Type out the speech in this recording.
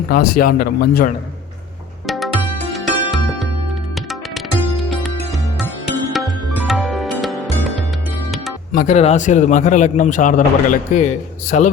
ராசியா நிறம் மஞ்சள் நிறம். மகர ராசி அல்லது மகர லக்னம் சார்ந்தவர்களுக்கு செலவு.